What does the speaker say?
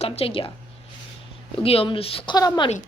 깜짝이야. 여기 여러분들 수컷 한 마리.